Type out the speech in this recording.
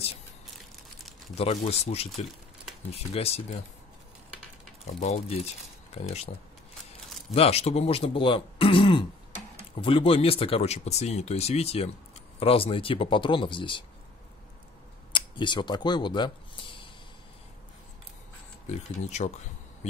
Дорогой слушатель, нифига себе. Обалдеть, конечно. Да, чтобы можно было в любое место, короче, подсоединить. То есть, видите, разные типы патронов здесь. Есть вот такой вот, да, переходничок.